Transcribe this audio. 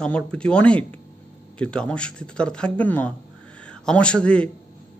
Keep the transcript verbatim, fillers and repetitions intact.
আমার প্রতি অনেক, কিন্তু আমার সাথে তো তারা থাকবেন না, আমার সাথে।